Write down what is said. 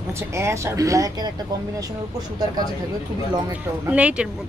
হচ্ছে অ্যাশ আর ব্ল্যাক এর একটা কম্বিনেশনের উপর সুতার কাজে থাকবে, খুবই লং একটা ওড়না। নেটের মধ্যে।